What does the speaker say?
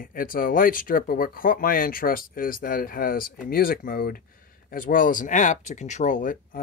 It's a light strip, but what caught my interest is that it has a music mode as well as an app to control it.